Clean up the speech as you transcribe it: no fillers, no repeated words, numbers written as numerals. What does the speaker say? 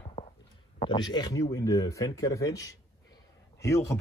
Dat is echt nieuw in de Fendt caravans. Heel